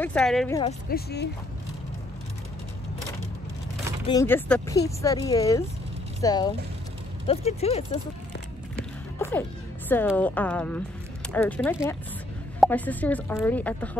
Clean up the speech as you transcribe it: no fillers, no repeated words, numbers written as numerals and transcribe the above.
Excited. We have Squishee being just the peach that he is. So let's get to it, sis. Okay, so I returned my pants. My sister is already at the